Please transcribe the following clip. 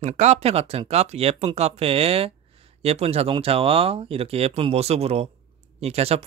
카페 같은 카페, 예쁜 카페에 예쁜 자동차와 이렇게 예쁜 모습으로 이.